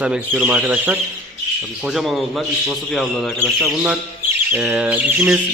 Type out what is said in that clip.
Göstermek istiyorum arkadaşlar. Bakın kocaman oldular. İsmasıf yavrular arkadaşlar. Bunlar dişimiz.